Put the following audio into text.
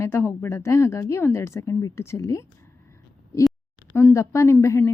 ಸಮೇತ ಹೋಗ್ಬಿಡುತ್ತೆ. ಹಾಗಾಗಿ 1-2 ಸೆಕೆಂಡ್ ಬಿಟ್ಟು ಚೆಲ್ಲಿ. ಈ ಒಂದು ದಪ್ಪ ನಿಂಬೆಹಣ್ಣಿನ.